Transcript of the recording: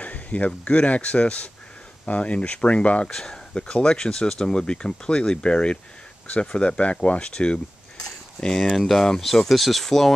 You have good access in your spring box. The collection system would be completely buried except for that backwash tube. And so if this is flowing,